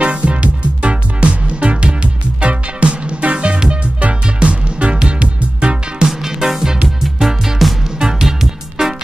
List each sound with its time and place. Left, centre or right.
0.0 s music: right
6.0 s music: centre